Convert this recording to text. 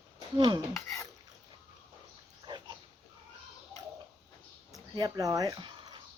เรียบร้อย